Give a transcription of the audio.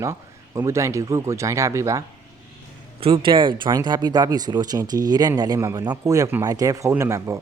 နော်ဝင်ပြီးတော့ဒီ group ကို join ထားပေးပါ။ Group ထဲ join ထားပြီးသွားပြီဆိုလို့ရှိရင်ဒီရေးတဲ့နေရာလေးမှာပေါ့နော်ကိုယ့်ရဲ့ Mytel ဖုန်းနံပါတ်ပေါ့။